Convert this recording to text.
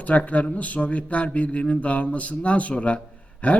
Ortaklarımız Sovyetler Birliği'nin dağılmasından sonra her